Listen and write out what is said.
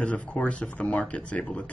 Because of course, if the market's able to